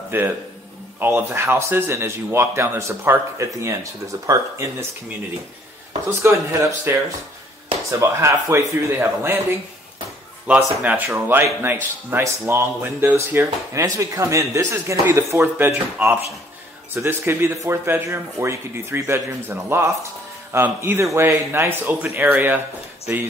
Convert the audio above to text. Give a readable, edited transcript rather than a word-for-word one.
all of the houses, and as you walk down, there's a park at the end. So there's a park in this community. So let's go ahead and head upstairs. So about halfway through, they have a landing. Lots of natural light, nice, nice long windows here. And as we come in, this is going to be the fourth bedroom option. So this could be the fourth bedroom, or you could do three bedrooms and a loft. Either way, nice open area. They